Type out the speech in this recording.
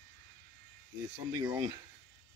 There's something wrong.